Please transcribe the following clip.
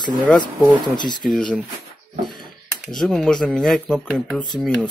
Последний раз полуавтоматический режим. Режимы можно менять кнопками плюс и минус.